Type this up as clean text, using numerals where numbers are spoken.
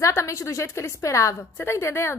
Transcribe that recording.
Exatamente do jeito que ele esperava. Você tá entendendo?